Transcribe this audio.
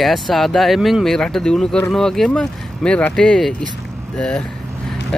Gas ආදායමෙන් මේ රට දියුණු කරනවා වගේම මේ රටේ.